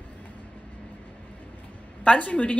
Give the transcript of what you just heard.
Tan Sri Muhyiddin.